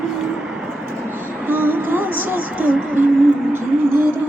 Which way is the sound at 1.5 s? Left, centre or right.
Right.